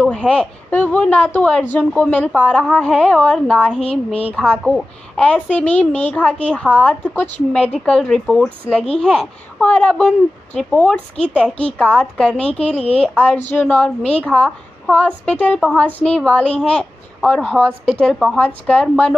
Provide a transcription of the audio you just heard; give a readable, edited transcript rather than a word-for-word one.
है वो ना तो अर्जुन को मिल पा रहा है और ना ही मेघा को। ऐसे में मेघा के हाथ कुछ मेडिकल रिपोर्ट्स लगी हैं और अब उन रिपोर्ट्स की तहकीकात करने के लिए अर्जुन और मेघा हॉस्पिटल पहुंचने वाले हैं और हॉस्पिटल पहुंचकर।